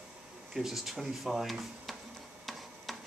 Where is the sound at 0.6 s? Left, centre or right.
Centre.